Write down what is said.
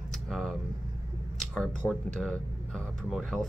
Are important to promote health.